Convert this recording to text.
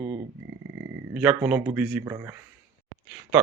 як воно буде зібране. Так.